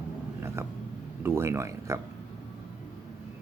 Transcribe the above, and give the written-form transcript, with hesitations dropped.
นะครับ ดูให้หน่อยนะครับ